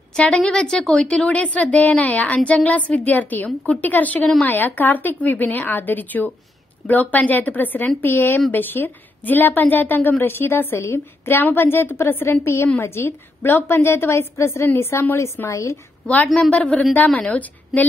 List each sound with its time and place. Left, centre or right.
0.4 s a woman's voice: centre; by 12.3 s left
12.3 s a woman's voice: left
14.7 s a woman's voice: left
15.5 s a woman's voice: left
16.3 s a woman's voice: left